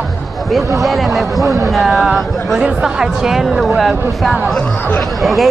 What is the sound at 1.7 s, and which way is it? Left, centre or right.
Speech, centre.